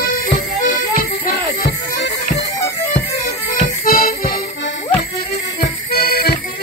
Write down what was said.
(no speech)